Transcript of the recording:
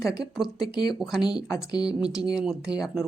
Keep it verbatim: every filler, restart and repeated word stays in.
থাকে, প্রত্যেকে ওখানেই আজকে মিটিংয়ের মধ্যে আপনার।